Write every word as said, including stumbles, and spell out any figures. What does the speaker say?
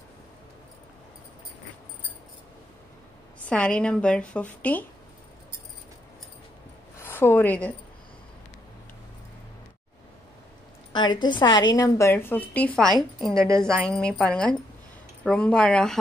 Saree number fifty four இது. அடுத்து saree number fifty five. இந்த டிசைனுமே பாருங்கள், ரொம்ப அழகாக.